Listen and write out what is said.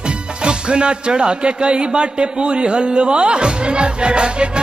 सुखना चढ़ा के कई बाटे पूरी हलवा।